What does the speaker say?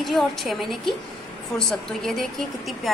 और 6 महीने की फुर्सत। तो ये देखिए कितनी प्यारी।